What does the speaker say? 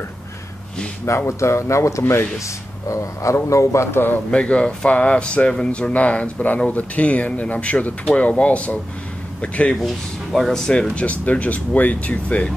Not with the Megas. I don't know about the Mega 5, 7s, or 9s, but I know the 10, and I'm sure the 12 also. The cables, like I said, are just way too thick.